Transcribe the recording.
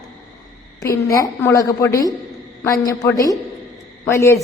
പിന്നെ മുളക് പൊടി, മഞ്ഞൾപ്പൊടി, വലിയ.